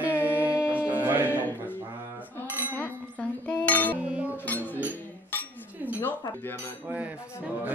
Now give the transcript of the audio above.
Ouais, on va. Santé. Non, pas. Ouais.